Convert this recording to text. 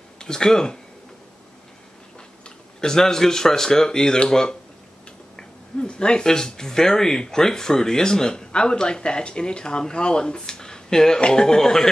It's good. It's not as good as Fresca either, but it's nice. It's very grapefruity, isn't it? I would like that in a Tom Collins. Yeah. Oh,